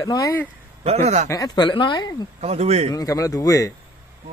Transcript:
Balekno ae. Balekno ta? Heeh, dibalekno ae. Kamu duwe. Heeh, gak duwe.